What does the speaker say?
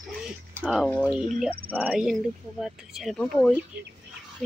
ആ പോയില്ല, വായുണ്ട് പോകാത്ത, ചിലപ്പം പോയി.